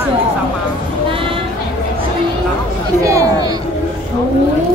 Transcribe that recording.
9、8、7、6、5。